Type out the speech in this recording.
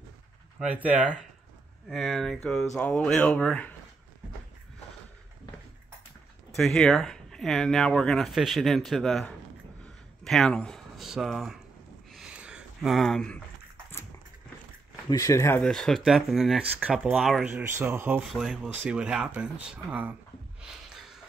Right there. And it goes all the way over to here. And now we're going to fish it into the panel. So we should have this hooked up in the next couple hours or so. Hopefully, we'll see what happens.